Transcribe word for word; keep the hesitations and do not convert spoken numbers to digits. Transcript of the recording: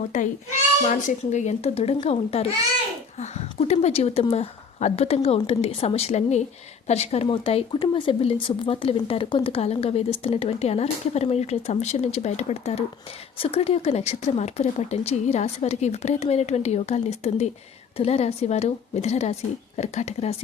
అవుతాయి. మానసికంగా ఎంతో దృఢంగా ఉంటారు. కుటుంబ జీవితం అద్భుతంగా ఉంటుంది. సమస్యలన్నీ పరిష్కారం అవుతాయి. కుటుంబ సభ్యుల నుంచి శుభవార్తలు వింటారు. కొంతకాలంగా వేధిస్తున్నటువంటి అనారోగ్యపరమైనటువంటి సమస్యల నుంచి బయటపడతారు. శుక్రుడి యొక్క నక్షత్ర మార్పు రేపటి నుంచి ఈ రాశి వారికి విపరీతమైనటువంటి యోగాలను ఇస్తుంది. తులారాశి వారు, మిథున రాశి, కర్కాటక రాశి.